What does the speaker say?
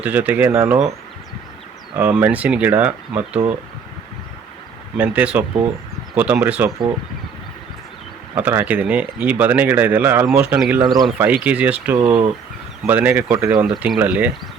ಜೊತೆಗೆ ನಾನು ಮೆಣಸಿನ ಗಿಡ ಮತ್ತು ಮೆಂತ್ಯ ಸೊಪ್ಪು, ಕೊತ್ತಂಬರಿ ಸೊಪ್ಪು ಆ ಥರ ಹಾಕಿದ್ದೀನಿ. ಈ ಬದನೆ ಗಿಡ ಇದೆಯಲ್ಲ, ಆಲ್ಮೋಸ್ಟ್ ನನಗಿಲ್ಲ ಅಂದ್ರೆ ಒಂದು 5 kgಯಷ್ಟು ಬದನೆಕಾಯಿ ಕೊಟ್ಟಿದೆ ಒಂದು ತಿಂಗಳಲ್ಲಿ.